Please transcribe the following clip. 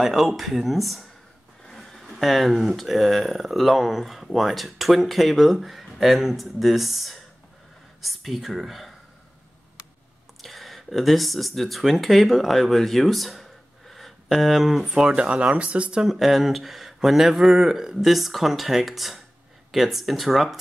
I/O pins and a long white twin cable and this speaker. This is the twin cable I will use for the alarm system, and whenever this contact gets interrupted,